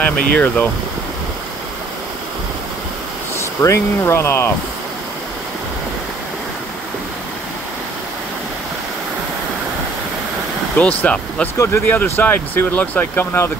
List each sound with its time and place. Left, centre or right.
0.0 s speech: centre
3.6 s speech: left
10.8 s speech: centre
11.5 s speech: left
11.9 s speech: left